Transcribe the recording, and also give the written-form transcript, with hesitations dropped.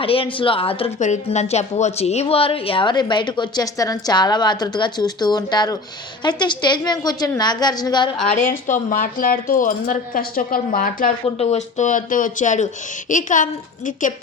ఆడియన్స్లో ఆతృత పెరుగుతుందని చెప్పవచ్చు. ఈ వారు ఎవరు బయటకు వచ్చేస్తారని చాలా ఆతృతగా చూస్తూ ఉంటారు. అయితే స్టేజ్ మీద కూర్చున్న నాగార్జున గారు ఆడియన్స్తో మాట్లాడుతూ అందరికి కష్టకాలు మాట్లాడుకుంటూ వస్తూ అయితే వచ్చాడు. ఇక కెప్టెన్.